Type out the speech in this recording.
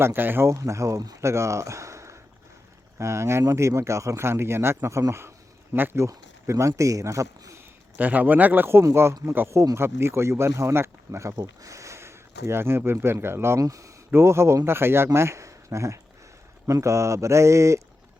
ร่างกายเขานะครับผมแล้วก็ งานบางทีมันก็ค่อนข้างที่จะหนักเนาะครับเนาะ หนักอยู่เป็นบางตีนะครับ แต่ถามว่าหนักและคุ้มก็มันก็คุ้มครับ ดีกว่าอยู่บ้านเฮานักนะครับผม ก็อยากให้เพื่อนๆก็ลองดูครับผมถ้าใครอยากมานะฮะ มันก็บ่ได้